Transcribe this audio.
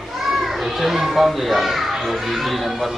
HM inform చేయాలి, BB number.